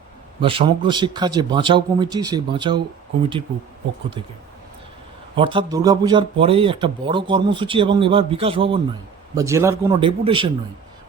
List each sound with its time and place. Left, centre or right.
0.4 s speech: centre
5.4 s speech: centre